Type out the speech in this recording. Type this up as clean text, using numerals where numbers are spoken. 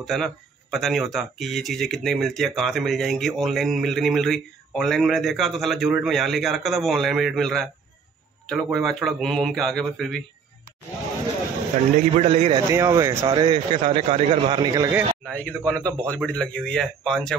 होता है ना, पता नहीं होता कि ये चीज़ें कितने मिलती है, कहाँ से मिल जाएंगी, ऑनलाइन मिल रही नहीं मिल रही। ऑनलाइन मैंने देखा तो साला जो रेट में यहाँ लेके आ रखा था वो ऑनलाइन में रेट मिल रहा है। चलो कोई बात, थोड़ा घूम घूम के आगे बस। फिर भी संडे की भीड़ लगी रहती है यहाँ पे, सारे के सारे कारीगर बाहर निकल गए। नाई की दुकान तो बहुत बड़ी लगी हुई है, 5-6।